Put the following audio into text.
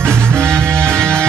(no speech)